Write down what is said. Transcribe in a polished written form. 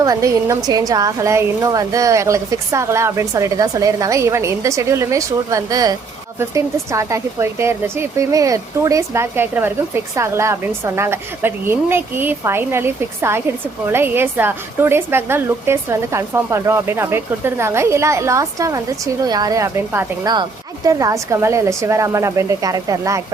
வந்து இன்னும் சேஞ்ச் ஆகலை, இன்னும் வந்து எங்களுக்கு ஃபிக்ஸ் ஆகலை அப்படின்னு சொல்லிட்டு தான் சொல்லியிருந்தாங்க. ஈவன் இந்த ஷெடியூலுமே ஷூட் வந்து 15th start ஆகி போயிட்டே இருந்துச்சு. இப்பயுமே 2 டேஸ் பேக் கேட்குற வரைக்கும் ஃபிக்ஸ் ஆகலை அப்படின்னு சொன்னாங்க. பட் இன்னைக்கு ஃபைனலி ஃபிக்ஸ் ஆகிடுச்சு போல. S, 2 days back தான் லுக் டெஸ்ட் வந்து கன்ஃபார்ம் பண்ணுறோம் அப்படின்னு அப்டேட் கொடுத்துருந்தாங்க. இல்லை லாஸ்ட்டாக வந்து சீனு யாரு அப்படின்னு பார்த்தீங்கன்னா ஆக்டர் ராஜ்கமல் இல்லை சிவராமன் அப்படின்ற கேரக்டர்ல ஆக்ட்.